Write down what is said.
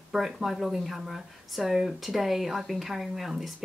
Broke my vlogging camera, so today I've been carrying around this